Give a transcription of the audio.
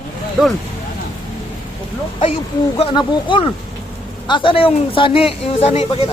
Dol. Ay, yung puga na bukol. Asa na yung sani? Yung sani, pakita.